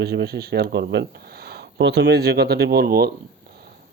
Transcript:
বেশি বেশি শেয়ার করবেন। প্রথমে যে কথাটি বলবো,